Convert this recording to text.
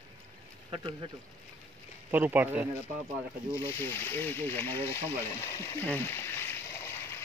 ہٹو، ہٹو۔ پروں پٹ۔ میرا پاپا کھجور لو سی، اے کیا ہے، میں کھمبڑ ہے۔